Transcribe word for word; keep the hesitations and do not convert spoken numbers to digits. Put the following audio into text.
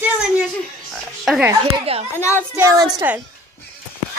Dylan, your turn. Okay, here we go. And now it's Dylan's turn.